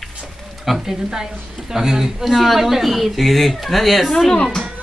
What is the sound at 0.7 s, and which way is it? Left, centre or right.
Speech, centre.